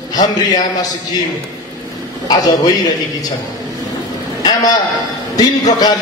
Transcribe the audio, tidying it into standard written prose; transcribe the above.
हाम्री आमा सिक्किम आज रोइरहेकी छन्। आमा तीन प्रकार।